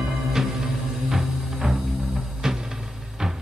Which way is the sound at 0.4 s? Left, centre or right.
Centre.